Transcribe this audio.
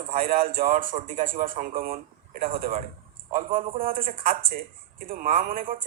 Viral জ্বর, সর্দি কাশি বা সংক্রমণ, এটা হতে পারে। অল্প অল্প করে হয়তো সে খাচ্ছে, কিন্তু মা মনে করছে।